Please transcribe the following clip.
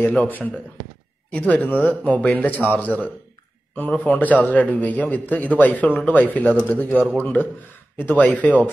എല്ലാ ഓപ്ഷൻ ഉണ്ട്. ഇത് വരുന്നത് മൊബൈലിന്റെ ചാർജർ, നമ്മുടെ ഫോണിന്റെ ചാർജറായിട്ട് ഉപയോഗിക്കാം. വിത്ത് ഇത് വൈഫൈ ഉള്ളുണ്ട്, വൈഫൈ ഇല്ലാത്തതുണ്ട്. ഇത് QR code ഉണ്ട്, വിത്ത് വൈഫൈ ഓപ്ഷൻ.